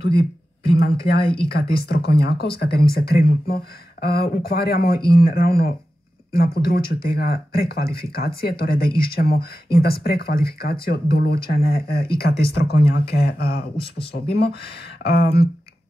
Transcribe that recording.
Tudi primanjkljaj IKT strokovnjakov, s katerim se trenutno ukvarjamo in ravno na področju tega prekvalifikacije, torej da iščemo in da s prekvalifikacijo določene IKT strokovnjake usposobimo.